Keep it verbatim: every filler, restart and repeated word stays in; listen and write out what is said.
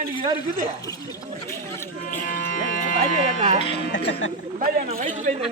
எனக்கு இருக்குது. பையன் நான் வயசு பையன்.